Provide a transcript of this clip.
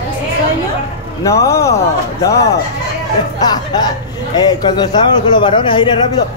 ¿Sueño? No, no. Cuando estábamos con los varones aire rápido.